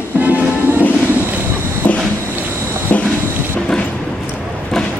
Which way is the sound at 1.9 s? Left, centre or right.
Left.